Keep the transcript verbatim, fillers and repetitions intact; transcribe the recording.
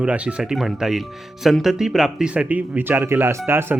राशीसाठी म्हणता येईल. संतती प्राप्तीसाठी विचार केला असता.